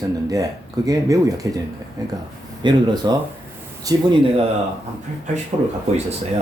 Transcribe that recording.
있었는데 그게 매우 약해지는 거예요. 그러니까 예를 들어서 지분이 내가 한 80%를 갖고 있었어요.